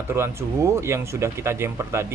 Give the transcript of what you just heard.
Pengaturan suhu yang sudah kita jumper tadi.